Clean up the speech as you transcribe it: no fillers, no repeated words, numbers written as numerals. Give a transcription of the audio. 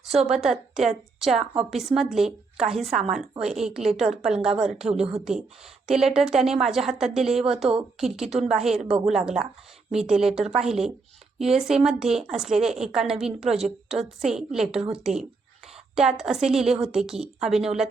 सोबतच त्याच्या ऑफिसमधले काही सामान व एक लेटर पलंगावर ठेवले होते. ते लेटर त्याने माझ्या हातात दिले व तो खिडकीतून बाहेर बघू लागला. मी ते लेटर पाहिले. USAमध्ये असलेल्या एका नवीन प्रोजेक्टचे लेटर होते. त्यात असे लिहिले होते की अभिनवला.